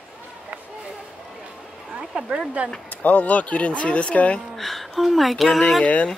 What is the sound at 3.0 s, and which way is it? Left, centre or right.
Speech, left.